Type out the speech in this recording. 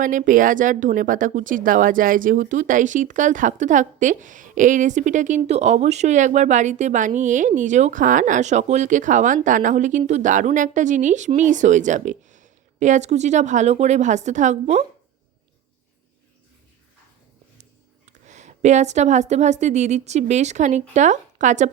মানে পেঁয়াজ আর ধনেপাতা কুচি দেওয়া যায় যেহেতু, তাই শীতকাল থাকতে থাকতে এই রেসিপিটা কিন্তু অবশ্যই একবার বাড়িতে বানিয়ে নিজেও খান আর সকলকে খাওয়ান, তা না হলে কিন্তু দারুণ একটা জিনিস মিস হয়ে যাবে। পেঁয়াজ কুচিটা ভালো করে ভাজতে থাকবো। পেঁয়াজটা ভাজতে ভাজতে দিয়ে দিচ্ছি বেশ খানিকটা কাঁচা।